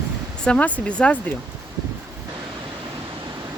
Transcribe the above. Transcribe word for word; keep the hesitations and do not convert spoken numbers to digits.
Сама собі заздрю.